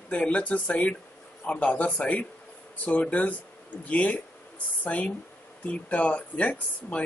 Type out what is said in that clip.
The LHS side on the other side. So it is a sin theta x.